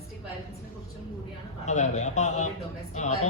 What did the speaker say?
വയലൻസിനെ കുറിച്ചും കൂടിയാണ്. അതെ. അപ്പൊ ഡൊമസ്റ്റിക്. അപ്പൊ.